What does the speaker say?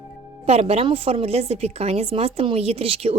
Тепер беремо форму для запікання, змастимо її трішки.